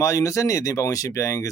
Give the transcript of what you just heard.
မာ U22 အသင်း ပါဝင်ယှဉ်ပြိုင်က